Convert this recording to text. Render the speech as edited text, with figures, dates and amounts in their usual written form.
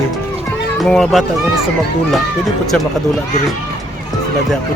Mga bata kung gusto magdula, pwede po siya makadula diri. Sila diya.